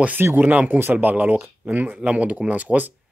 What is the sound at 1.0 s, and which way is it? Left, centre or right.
Speech, right.